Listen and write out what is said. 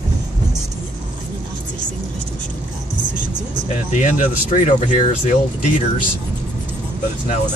And at the end of the street over here is the old Dieter's, but it's now an